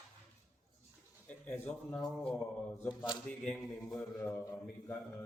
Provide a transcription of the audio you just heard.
As of नाव जो पारधी गँग member आमी.